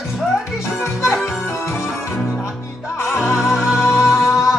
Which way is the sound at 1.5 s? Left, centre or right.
Left.